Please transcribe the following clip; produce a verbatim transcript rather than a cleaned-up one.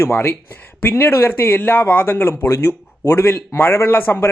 മാറി. പിന്നീട് ഉയർത്തിയ എല്ലാ വാദങ്ങളും പൊളിഞ്ഞു. ഒടുവിൽ മഴവെള്ള സംഭരണ.